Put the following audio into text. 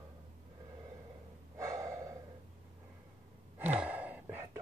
Bad.